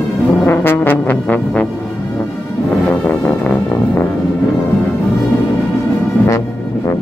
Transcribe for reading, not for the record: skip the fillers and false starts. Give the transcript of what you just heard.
(no speech)